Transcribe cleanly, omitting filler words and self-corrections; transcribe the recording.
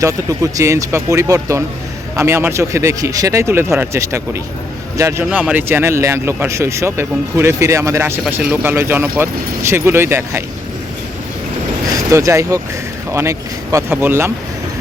যতটুকু চেঞ্জ বা পরিবর্তন আমি আমার চোখে দেখি সেটাই তুলে ধরার চেষ্টা করি, যার জন্য আমার এই চ্যানেল ল্যান্ডলোপার শৈশব এবং ঘুরে ফিরে আমাদের আশেপাশের লোকালয় জনপদ সেগুলোই দেখাই। তো যাই হোক, অনেক কথা বললাম।